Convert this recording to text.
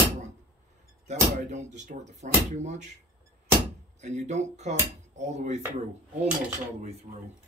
front. That way I don't distort the front too much. And you don't cut all the way through, almost all the way through.